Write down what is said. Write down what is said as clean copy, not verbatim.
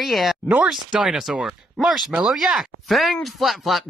Norse dinosaur. Marshmallow yak. Fanged flap flap.